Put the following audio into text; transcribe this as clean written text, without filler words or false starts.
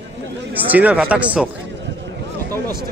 60000 عطاك السوق.